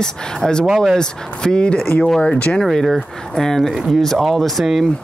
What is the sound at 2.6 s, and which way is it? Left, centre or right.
Speech, centre.